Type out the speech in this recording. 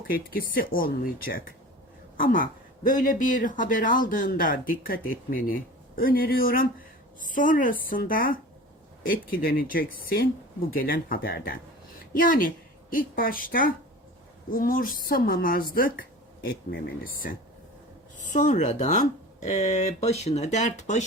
Etkisi olmayacak. Ama böyle bir haber aldığında dikkat etmeni öneriyorum. Sonrasında etkileneceksin bu gelen haberden. Yani ilk başta umursamamazlık etmemelisin. Sonradan başına dert.